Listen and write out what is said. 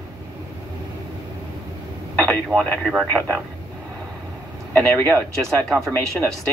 Stage 1 entry burn shutdown. And there we go. Just had confirmation of stage.